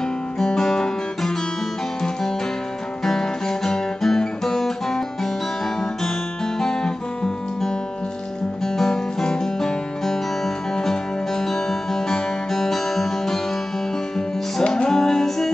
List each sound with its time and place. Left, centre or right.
0.4 s music: centre
3.1 s guitar: centre
6.6 s guitar: centre
8.7 s music: centre
14.6 s music: centre